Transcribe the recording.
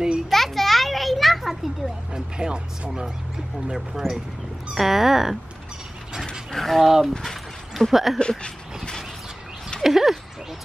That's I already know how to do it. And pounce on their prey. Ah. Whoa.